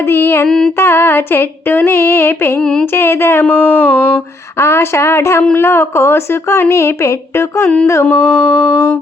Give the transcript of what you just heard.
అంతా చెట్టునే పెంచెదము, ఆషాఢంలో కోసుకొని పెట్టుకుందుము.